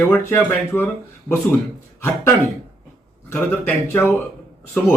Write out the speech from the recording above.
शेवटच्या बेंचवर बसून हट्टाने खरं तर त्यांच्या समोर.